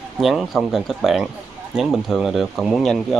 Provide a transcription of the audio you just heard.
Nhắn không cần kết bạn, nhắn bình thường là được, còn muốn nhanh cứ.